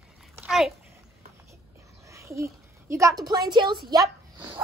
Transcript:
All right. You got the plan, Tails? Yep.